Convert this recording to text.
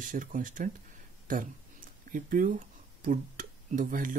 Shear constant term. If you put the value